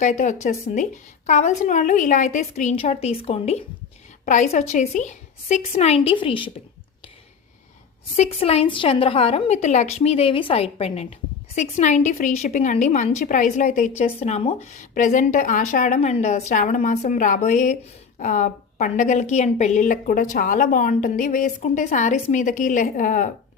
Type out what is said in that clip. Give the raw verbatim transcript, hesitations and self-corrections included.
అయితే వచ్చేస్తుంది. కావాల్సిన వాళ్ళు ఇలా అయితే స్క్రీన్ షాట్ తీసుకోండి. ప్రైస్ వచ్చేసి six ninety free shipping. Six lines చంద్రహారం with Lakshmidevi side pendant, six ninety free shipping అండి. మంచి ప్రైస్లో అయితే ఇచ్చేస్తున్నాము. ప్రజెంట్ ఆషాఢం అండ్ శ్రావణ మాసం రాబోయే ఆ, పండగలకి అండ్ పెళ్ళిళ్ళకి కూడా చాలా బాగుంటుంది. వేసుకుంటే శారీస్ మీదకి లె- ఆ,